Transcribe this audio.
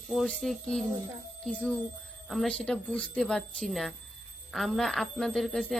করছে কি কিছু আমরা সেটা বুঝতে পারছি না। আমরা আপনাদের কাছে।